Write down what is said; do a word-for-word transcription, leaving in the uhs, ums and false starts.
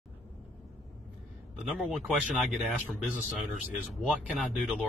The number one question I get asked from business owners is, what can I do to lower